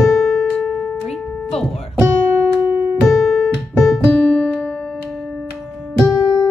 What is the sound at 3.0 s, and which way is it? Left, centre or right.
Music, centre.